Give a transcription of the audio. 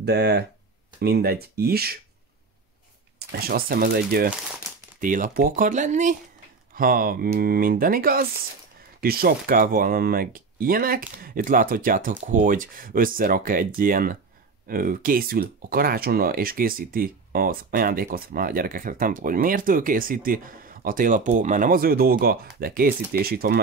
De mindegy is. És azt hiszem, ez egy télapó akar lenni, ha minden igaz. Kis sapkával meg ilyenek. Itt láthatjátok, hogy összerak egy ilyen, készül a karácsonyra, és készíti az ajándékot már a gyerekeknek, nem tudom, hogy miért ő készíti a télapó, mert nem az ő dolga, de készíti, és itt van.